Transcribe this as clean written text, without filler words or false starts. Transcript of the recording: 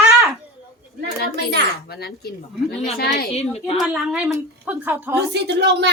วันนั้น ไม่ได้ กินบอกวันนั้นกินบอกมันไม่ใช่ กินมันลังไงมันเพิ่งเข้าท้อง ลูซี่จะลงมา